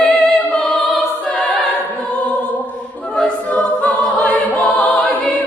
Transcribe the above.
Милосердну, вислухай мої.